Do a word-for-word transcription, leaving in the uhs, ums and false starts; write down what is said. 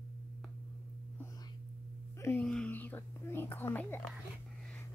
Mm, you call my dad.